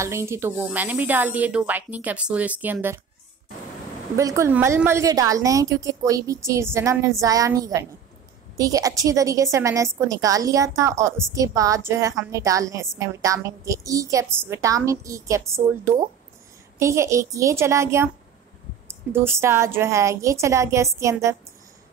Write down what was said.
रही थी तो वो मैंने भी डाल दिए 2 वाइटनिंग कैप्सूल इसके अंदर। बिल्कुल मल मल के डालने हैं क्योंकि कोई भी चीज़ है ना हमने ज़ाया नहीं करनी, ठीक है। अच्छी तरीके से मैंने इसको निकाल लिया था और उसके बाद जो है हमने डालने इसमें विटामिन ई कैप्सूल 2, ठीक है। एक ये चला गया, दूसरा जो है ये चला गया इसके अंदर।